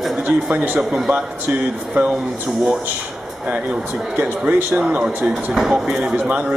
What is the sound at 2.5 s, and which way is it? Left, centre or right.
Speech, centre.